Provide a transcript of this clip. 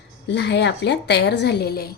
लाह्या आपल्या तयार झालेल्या आहे.